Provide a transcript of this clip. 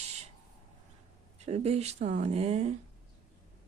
Şöyle 5 tane.